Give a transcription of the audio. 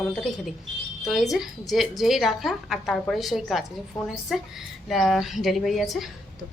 মতো রেখে দিই। তো এই যে যেই রাখা আর তারপরে সেই কাজ, যে ফোন এসছে, ডেলিভারি আছে। তো।